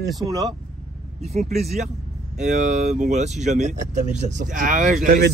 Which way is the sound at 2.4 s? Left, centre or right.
Right.